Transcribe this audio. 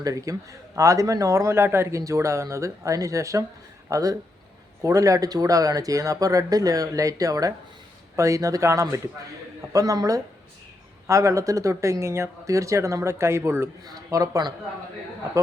കൊണ്ടിരിക്കും. ആദ്യമേ നോർമലായിട്ടായിരിക്കും ചൂടാകുന്നത്, അതിനുശേഷം അത് കൂടുതലായിട്ട് ചൂടാകുകയാണ് ചെയ്യുന്നത്. അപ്പോൾ റെഡ് ലൈറ്റ് അവിടെ പതിയുന്നത് കാണാൻ പറ്റും. അപ്പം നമ്മൾ ആ വെള്ളത്തിൽ തൊട്ട് കഴിഞ്ഞ് കഴിഞ്ഞാൽ തീർച്ചയായിട്ടും നമ്മുടെ കൈ പൊള്ളും, ഉറപ്പാണ്. അപ്പോൾ.